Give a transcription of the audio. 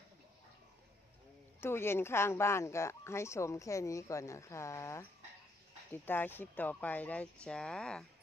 ตู้เย็นข้างบ้านก็ให้ชมแค่นี้ก่อนนะคะ ติดตามคลิปต่อไปได้จ้า